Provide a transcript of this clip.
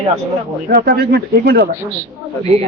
एक मिनिट, एक मिनिट दादा.